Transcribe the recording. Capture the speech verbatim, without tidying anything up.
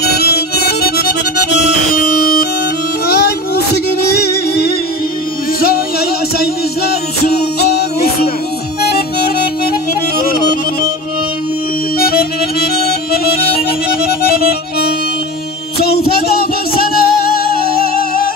Ay musiqini zayi eyləsək bizlər üçün ar olsun. Can fədadır sənə.